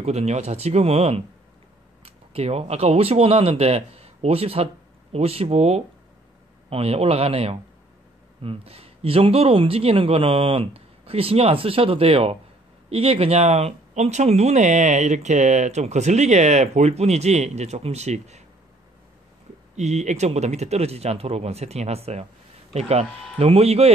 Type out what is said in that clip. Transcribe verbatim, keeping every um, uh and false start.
있거든요. 자, 지금은 볼게요. 아까 오십오 나왔는데 오십사, 오십오, 어, 예, 올라가네요. 음, 이 정도로 움직이는 거는 크게 신경 안 쓰셔도 돼요. 이게 그냥 엄청 눈에 이렇게 좀 거슬리게 보일 뿐이지 이제 조금씩 이 액정보다 밑에 떨어지지 않도록은 세팅해 놨어요. 그러니까 너무 이거에